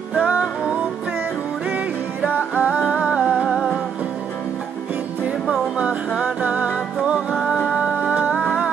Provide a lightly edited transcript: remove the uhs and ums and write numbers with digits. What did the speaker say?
Tāʻu feruriraʻa i te mau mahana atoʻa.